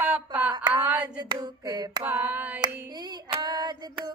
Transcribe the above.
पापा आज दुख पाई, आज दुख।